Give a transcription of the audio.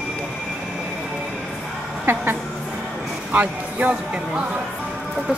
아, 귀여워 죽겠네.